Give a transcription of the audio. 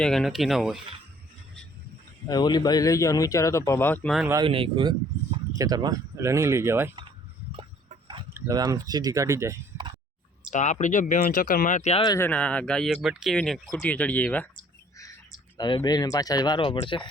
કે નક્કી ન હોય. હવે ઓલી બાજુ લઈ જવાનો વિચાર હતો, પણ બાવચમાં વાવી નાખ્યું છે ખેતરમાં, એટલે નહીં લઈ જવાય. હવે આમ સીધી કાઢી જાય. તો આપણે જો બે ચક્કર મારતી આવે છે ને, આ ગાય એક બટકી આવીને ખૂટી ચડી આવ્યા. હવે બેને પાછા જ વારવા પડશે.